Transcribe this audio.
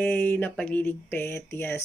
Na pagliligpit. Yes.